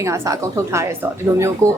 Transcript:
ကအစအကုန်ထုတ်ထားရဲဆိုတော့ဒီလိုမျိုးကို။